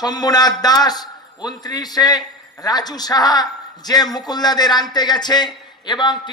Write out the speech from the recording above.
শম্ভুনাথ দাস, 29শে রাজু সাহা যে মুকুলদাদের আনতে গেছে, এবং।